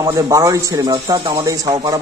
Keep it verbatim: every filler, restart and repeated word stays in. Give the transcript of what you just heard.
আমাদের বারোয়ারি ছেলেমেয়ে, অর্থাৎ আমাদের এই সাউপাড়া।